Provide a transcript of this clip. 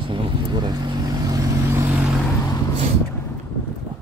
Sono.